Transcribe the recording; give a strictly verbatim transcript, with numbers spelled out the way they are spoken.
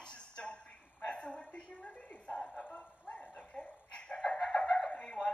Just don't be messing with the human beings on above land, okay? We want.